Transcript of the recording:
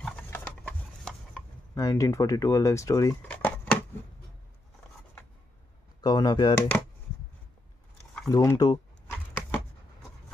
1942 love story, Kaho Naa Pyaar Hai, Dhoom 2।